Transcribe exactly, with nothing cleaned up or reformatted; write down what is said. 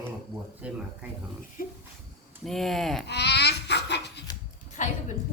หมกบวบใส่หมากไข่หำ เนี่ย ใครก็เป็น